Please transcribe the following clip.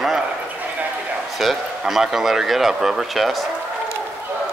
Come on. Sit. I'm not going to let her get up. Rub her chest.